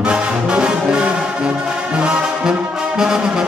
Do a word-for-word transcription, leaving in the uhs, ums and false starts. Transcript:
Todo.